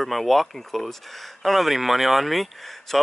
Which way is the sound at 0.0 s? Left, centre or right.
Centre.